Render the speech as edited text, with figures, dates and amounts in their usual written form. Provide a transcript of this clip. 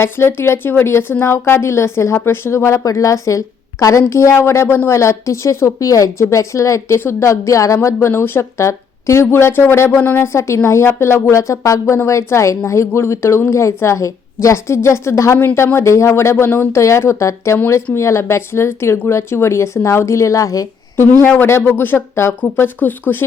Bachelor तिळाची वडी असं नाव का दिलं असेल हा प्रश्न तुम्हाला पडला असेल, कारण की ह्या वड्या बनवायला अतिशय सोपी आहेत. जे बॅचलर आहेत ते सुद्धा अगदी आरामात बनवू शकतात. तिळगुळाच्या वड्या बनवण्यासाठी नाही आपल्याला गुळाचा पाक बनवायचा आहे, नाही गुळ वितळवून घ्यायचा आहे. जास्तीत जास्त 10 मिनिटांमध्ये ह्या वड्या बनवून तयार होतात. त्यामुळेच मी याला बॅचलर तिळगुळाची वडी असं नाव दिलेलं आहे. तुम्ही ह्या वड्या बघू शकता, खूपच खुसखुशीत.